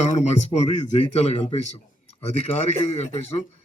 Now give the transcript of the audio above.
మర్చిపోరు, జగిత్యాల కలిపేసాం, అధికారికంగా కలిపేసినాం.